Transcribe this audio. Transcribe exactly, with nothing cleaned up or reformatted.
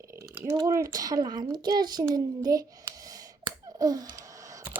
요거를 잘 안 껴지는데. 어.